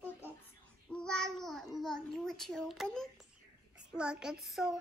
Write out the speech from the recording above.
Look, you want to open it? Look, it's so.